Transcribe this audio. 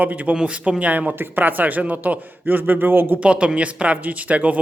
Robić, bo mu wspomniałem o tych pracach, że no to już by było głupotą nie sprawdzić tego w